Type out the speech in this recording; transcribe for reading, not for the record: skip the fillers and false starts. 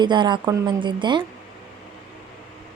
ದಾರ ಹಾಕ್ಕೊಂಡು ಬಂದಿದ್ದೆ.